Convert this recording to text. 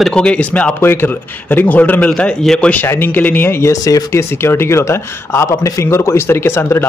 देखोगे इसमें आपको एक रिंग होल्डर मिलता है। ये कोई शाइनिंग के लिए नहीं है, ये सेफ्टी सिक्योरिटी के लिए होता है। आप अपने फिंगर को इस तरीके से अंदर